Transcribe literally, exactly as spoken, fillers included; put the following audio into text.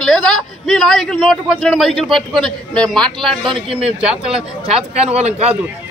లేదా మీ నాయకులు నోటుకు వచ్చిన మైకులు పట్టుకొని మేము మాట్లాడడానికి మేము చేత చేతకాని వాళ్ళం కాదు.